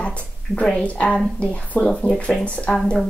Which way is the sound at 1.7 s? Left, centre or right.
Left.